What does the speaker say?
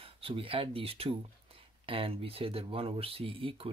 So we add these two and we say that 1 over C equal